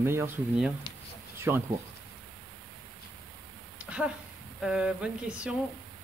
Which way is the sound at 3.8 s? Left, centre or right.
Centre.